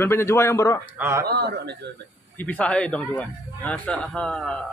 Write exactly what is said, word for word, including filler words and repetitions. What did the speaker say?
Banyak jual yang baru. Ah, Pi pisah hai dong jual. Ngasa ha.